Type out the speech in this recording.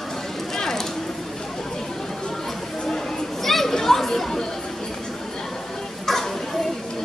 So ein grosser.